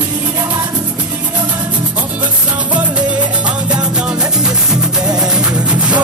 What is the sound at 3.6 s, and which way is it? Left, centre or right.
Music, centre.